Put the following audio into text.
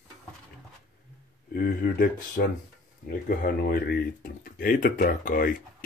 9. Eiköhän noi riitä. Keitetään kaikki.